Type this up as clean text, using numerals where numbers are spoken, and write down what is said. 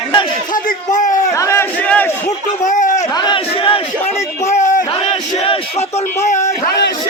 সাদিক ভাই, ভুট্টু ভাই, মানিক ভাই, রতন ভাই।